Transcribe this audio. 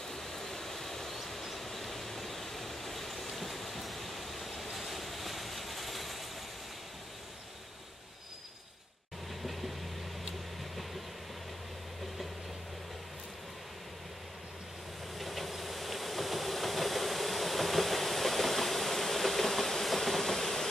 (no speech)